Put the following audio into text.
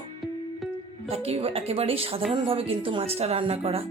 একেবারেই সাধারণভাবে কিন্তু মাছটা রান্না করা।